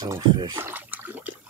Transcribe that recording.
Little fish.